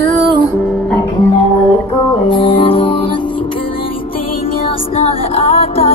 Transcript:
I can never look away. I don't wanna think of anything else now that I got.